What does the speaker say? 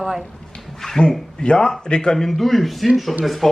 Давай. Ну, я рекомендую всім, щоб не спалити.